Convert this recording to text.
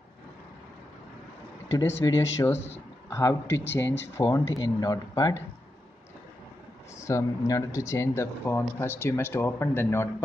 Today's video shows how to change font in Notepad. So in order to change the font, first you must open the Notepad.